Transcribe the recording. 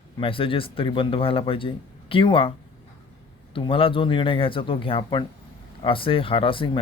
Messages तरी बंद व्हायला पाहिजे किंवा तुम्हाला जो निर्णय घ्यायचा तो घ्या, पण असे हरासिंग.